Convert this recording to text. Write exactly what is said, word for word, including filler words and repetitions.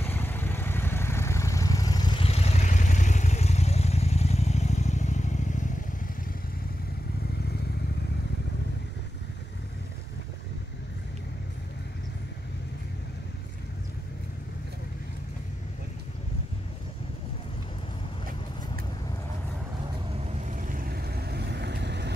(no speech)